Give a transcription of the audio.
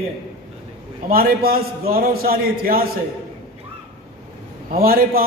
है। हमारे पास गौरवशाली इतिहास है, हमारे पास।